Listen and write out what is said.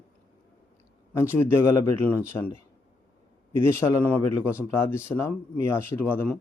మంచి ఉద్యోగాల బిడ్డలను ఉంచండి. విదేశాల్లో మా బిడ్డల కోసం ప్రార్థిస్తున్నాం. మీ ఆశీర్వాదము.